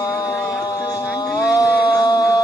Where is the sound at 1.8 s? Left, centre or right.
Left.